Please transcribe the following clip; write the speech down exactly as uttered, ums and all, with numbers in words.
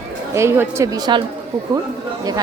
এই হচ্ছে বিশাল পুকুর যেখানে।